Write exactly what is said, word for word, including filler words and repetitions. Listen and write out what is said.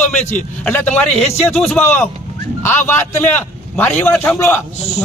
અમે છીએ. એટલે તમારી હેસિયત શું છે બાબા? આ વાત તમે મારી વાત સાંભળો.